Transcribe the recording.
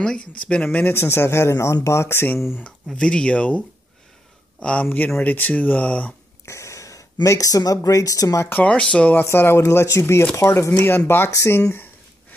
It's been a minute since I've had an unboxing video. I'm getting ready to make some upgrades to my car, so I thought I would let you be a part of me unboxing.